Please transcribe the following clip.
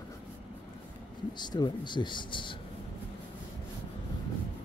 It still exists.